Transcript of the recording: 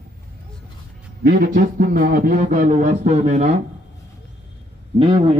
వీరు చేస్తున్న అభియోగాలు వాస్తవమేనా? నీవు?